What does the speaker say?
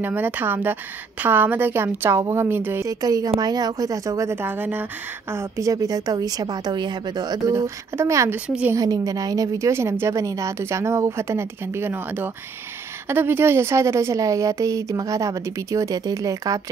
ꯑꯃꯅ ꯊꯥ ꯑꯃꯗ ꯀꯌꯥꯝ ꯆꯥꯎꯕ ꯉꯝꯃꯤ, ꯑꯗꯩ ꯀꯔꯤ ꯀꯃꯥꯏꯅ ꯑꯩꯈꯣꯏ ꯇꯥꯆꯧꯒ ꯗꯗꯥꯒꯅ ꯄꯤꯖ ꯄꯤꯊꯛ ꯇꯧꯏ, ꯁꯦꯕꯥ ꯇꯧꯏ ꯍꯥꯏꯕꯗꯣ, ꯑꯗꯨ ꯃꯌꯥꯝꯗꯣ ꯁꯨꯝ ꯌꯦꯡꯍꯟꯅꯤꯡꯗꯅ ꯑꯩꯅ ꯚꯤꯗꯤꯑꯣꯁꯦ ꯅꯝꯖꯕꯅꯤꯗ꯫ ꯑꯗꯨ ꯌꯥꯝꯅ ꯃꯕꯨꯛ ꯐꯠꯇꯅꯗꯤ ꯈꯟꯕꯤꯒꯅꯨ꯫ ꯑꯗꯣ ꯚꯤꯗꯤꯑꯣꯁꯦ ꯁ꯭ꯋꯥꯏꯗ ꯂꯣꯏꯁꯤꯜꯂꯔꯒꯦ꯫ ꯑꯇꯩꯗꯤ ꯃꯈꯥ ꯇꯥꯕꯗꯤ ꯚꯤꯗꯤꯑꯣꯗꯤ ꯑꯇꯩ ꯂꯩ ꯀꯥꯞꯇ꯭ꯔꯦ꯫